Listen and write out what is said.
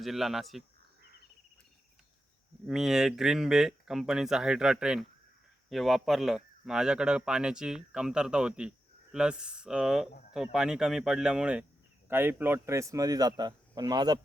जिल्हा नाशिक. मी हे Green Bay कंपनीचं हायड्रा ट्रेन हे वापरलं. माझ्याकडं पाण्याची कमतरता होती, प्लस तो पाणी कमी पडल्यामुळे काही प्लॉट ट्रेसमध्ये जातात, पण माझा.